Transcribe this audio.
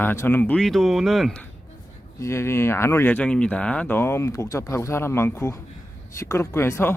저는 무의도는 이제 안 올 예정입니다. 너무 복잡하고 사람 많고 시끄럽고 해서.